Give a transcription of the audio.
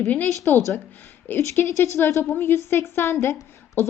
Birbirine eşit olacak. Üçgenin iç açıları toplamı 180'de. O